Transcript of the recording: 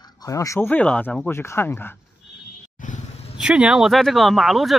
好像收费了，咱们过去看一看。去年我在这个马路这。